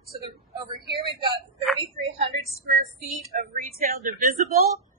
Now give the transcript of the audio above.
Over here, we've got 3,300 square feet of retail divisible.